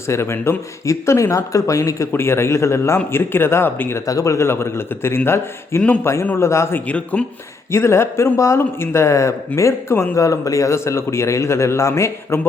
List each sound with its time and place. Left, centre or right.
0.1 s a man's voice: left
2.1 s a man's voice: left
4.0 s a man's voice: left
6.7 s a man's voice: centre
7.7 s a man's voice: left